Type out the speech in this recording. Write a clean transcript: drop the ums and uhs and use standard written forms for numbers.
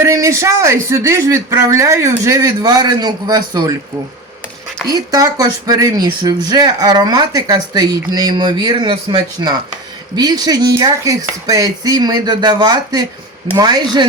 Перемішала і сюди ж відправляю вже відварену квасольку. І також перемішую. Вже ароматика стоїть неймовірно смачна. Більше ніяких спецій ми додавати майже